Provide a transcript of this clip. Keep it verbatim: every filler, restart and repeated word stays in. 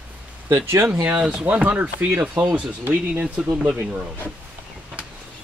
That Jim has one hundred feet of hoses leading into the living room.